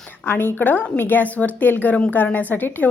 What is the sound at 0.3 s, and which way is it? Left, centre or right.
A woman's voice, left.